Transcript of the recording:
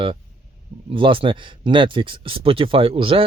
Власне, Netflix, Spotify уже.